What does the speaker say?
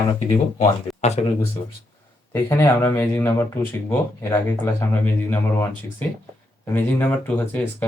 আমরা কি দিব? 1 দিব। আশা করি বুঝতে পারছো। তো এখানে আমরা ম্যাজিক নাম্বার 2 শিখবো। এর আগের ক্লাসে আমরা ম্যাজিক নাম্বার 1 শিখছি। তো ম্যাজিক নাম্বার 2 হচ্ছে স্কয়ার।